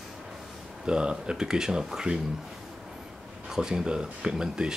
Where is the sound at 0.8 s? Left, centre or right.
Centre.